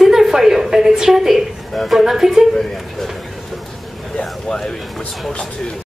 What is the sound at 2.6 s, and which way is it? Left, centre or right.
Speech, centre.